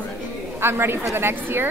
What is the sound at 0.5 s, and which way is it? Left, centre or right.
A woman's voice, right.